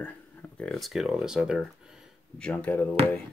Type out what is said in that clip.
Okay, let's get all this other junk out of the way.